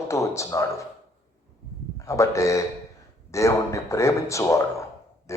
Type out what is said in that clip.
వచ్చినాడు. కాబట్టి దేవుణ్ణి ప్రేమించువాడు.